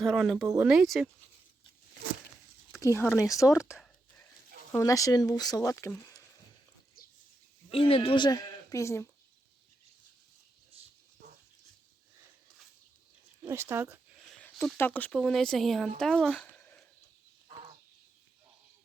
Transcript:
Грони полуниці. Такий гарний сорт. Головне, що він був солодким. І не дуже пізнім. Ось так. Тут також полуниця гігантела.